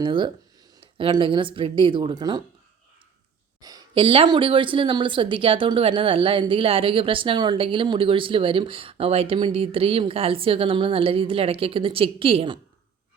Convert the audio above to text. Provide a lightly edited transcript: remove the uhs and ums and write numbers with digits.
കണ്ടോ, ഇങ്ങനെ സ്പ്രെഡ് ചെയ്ത് കൊടുക്കണം. എല്ലാ മുടി കൊഴിച്ചിലും നമ്മൾ ശ്രദ്ധിക്കാത്തതുകൊണ്ട് വരുന്നതല്ല. എന്തെങ്കിലും ആരോഗ്യ പ്രശ്നങ്ങളുണ്ടെങ്കിലും മുടി കൊഴിച്ചിൽ വരും. വൈറ്റമിൻ D3യും കാൽസ്യം ഒക്കെ നമ്മൾ നല്ല രീതിയിൽ ഇടയ്ക്കൊക്കെ ഒന്ന് ചെക്ക് ചെയ്യണം.